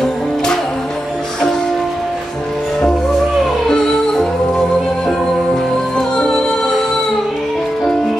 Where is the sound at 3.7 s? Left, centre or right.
Centre.